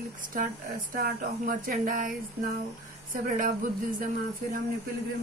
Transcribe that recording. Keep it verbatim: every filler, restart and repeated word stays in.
Start start of merchandise, now spread of Buddhism, फिर हमने Pilgrim.